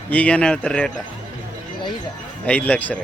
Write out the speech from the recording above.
ಈಗೇನು ಹೇಳ್ತಾರೆ ರೇಟ? 5 ಲಕ್ಷ ರೀ.